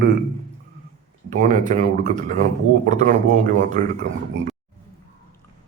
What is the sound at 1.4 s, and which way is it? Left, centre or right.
Speech, right.